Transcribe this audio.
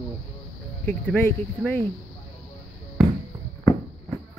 Kick it to me, kick it to me.